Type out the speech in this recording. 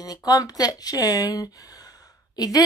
In the comment section. He did.